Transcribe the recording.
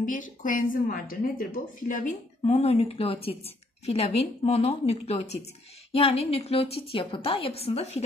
Bir koenzim vardır. Nedir bu? Flavin mononükleotit. Flavin mononükleotit. Yani nükleotit yapıda, yapısında